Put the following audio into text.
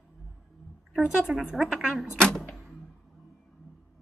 Получается у нас вот такая моська.